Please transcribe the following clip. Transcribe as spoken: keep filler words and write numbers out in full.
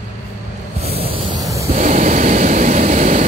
(no speech)